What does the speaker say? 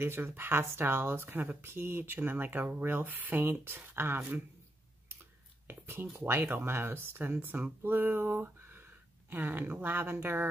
These are the pastels, kind of a peach and then like a real faint, like pink white almost, and some blue and lavender.